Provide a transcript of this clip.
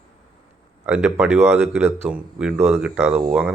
അതിൻ്റെ പടിവാതിൽക്കലെത്തും, വീണ്ടും അത് കിട്ടാതെ പോകും. അങ്ങനെ.